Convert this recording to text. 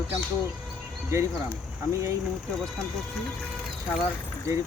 Welcome to dairy farm. আমি এই মুহূর্তে অবস্থান করছি সাভার ডেয়ারি।